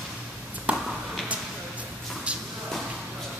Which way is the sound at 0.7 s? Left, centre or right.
Centre.